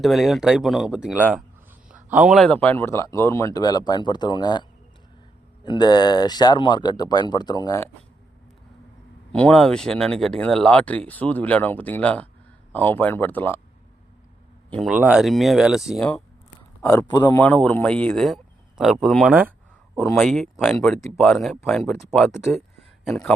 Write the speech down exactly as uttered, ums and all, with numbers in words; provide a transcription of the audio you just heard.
வேலையெல்லாம் ட்ரை பண்ணுவாங்க பார்த்தீங்களா, அவங்களாம் இதை பயன்படுத்தலாம். கவர்மெண்ட் வேலை பயன்படுத்துகிறவங்க, இந்த ஷேர் மார்க்கெட்டு பயன்படுத்துகிறவங்க. மூணாவது விஷயம் என்னென்னு கேட்டிங்கன்னா, லாட்ரி சூது விளையாடுவாங்க பார்த்தீங்களா, அவங்க பயன்படுத்தலாம். இவங்களெல்லாம் அருமையாக வேலை செய்யும். அற்புதமான ஒரு மை இது. அற்புதமான ஒரு மை. பயன்படுத்தி பாருங்கள். பயன்படுத்தி பார்த்துட்டு எனக்கு.